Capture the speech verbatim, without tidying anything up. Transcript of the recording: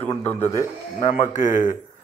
கொண்டிருந்தது. நமக்கு.